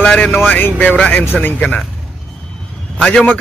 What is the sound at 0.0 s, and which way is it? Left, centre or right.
Speech, left.